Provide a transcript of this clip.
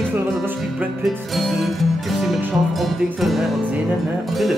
Was spielt Brad Pitt? Diesen Gypsy mit Schafaugen-Dingsel, ne? Und Sehnen, ne? Achilles.